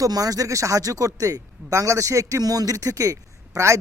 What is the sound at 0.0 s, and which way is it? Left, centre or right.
A man's voice, right.